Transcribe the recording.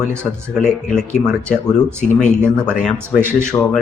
സദസ്സുകളെ ഇളക്കി മറിച്ച ഒരു സിനിമയില്ലെന്ന് പറയാം. സ്പെഷ്യൽ ഷോകൾ.